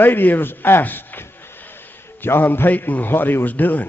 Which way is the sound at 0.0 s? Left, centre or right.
Left.